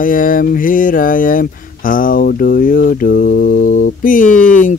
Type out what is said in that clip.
I am, here I am, how do you do? Pink.